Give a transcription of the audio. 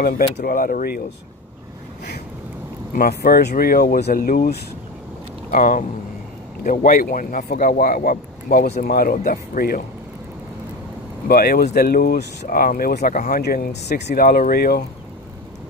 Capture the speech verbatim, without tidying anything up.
Haven't been through a lot of reels. My first reel was a Lew's, um, the white one. I forgot what, what, what was the model of that reel. But it was the Lew's. Um, it was like a hundred sixty dollar reel.